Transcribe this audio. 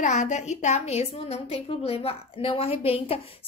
E dá mesmo, não tem problema, não arrebenta.